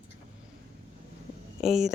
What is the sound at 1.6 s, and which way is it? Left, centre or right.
Speech, centre.